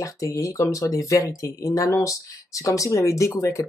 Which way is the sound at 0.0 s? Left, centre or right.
Left.